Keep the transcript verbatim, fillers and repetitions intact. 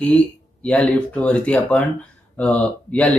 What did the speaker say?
या लिफ्टवरती आपण या.